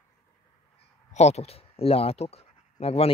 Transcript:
Hatot látok, meg van.